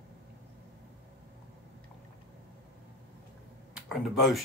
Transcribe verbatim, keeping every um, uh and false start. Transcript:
And devotion.